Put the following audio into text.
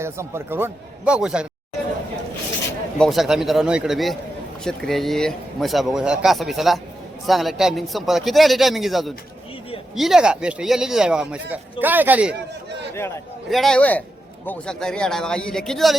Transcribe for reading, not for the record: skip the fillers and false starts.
संपर्क करून बघू शकता. बघू शकता मित्रांनो, इकडे बी शेतकऱ्याची म्हसा बघू शकता. कासा बिसाला चांगला टायमिंग संपला. किती राहिले टायमिंग अजून? येईल का? बेस्ट येलेली आहे बघा म्हशी. काय खाली रेड आहे होय. बघू शकता, रेड आहे बघा. येईल. किती झाले?